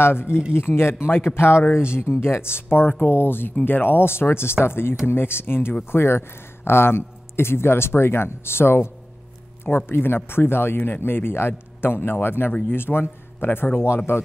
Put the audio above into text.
You can get mica powders, you can get sparkles, you can get all sorts of stuff that you can mix into a clear if you've got a spray gun. So, or even a Preval unit maybe. I don't know. I've never used one, but I've heard a lot about